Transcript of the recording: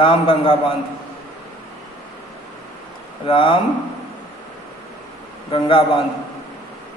रामगंगा बांध, राम गंगा बांध।